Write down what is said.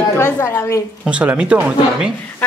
Un salamito. ¿Un salamito? ¿Este para mí?